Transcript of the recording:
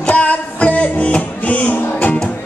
Got Freddie B.